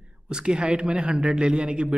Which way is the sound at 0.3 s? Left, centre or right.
Right.